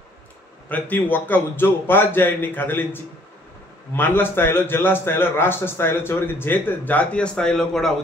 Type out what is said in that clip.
ప్రతి ఒక్క ఉద్యోగ ఉపాధ్యాయుడిని కదిలించి మండల స్థాయిలో, జిల్లా స్థాయిలో, రాష్ట్ర స్థాయిలో, చివరికి జాతీయ స్థాయిలో కూడా.